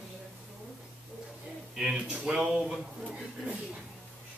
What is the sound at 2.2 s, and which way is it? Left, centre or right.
Speech, centre.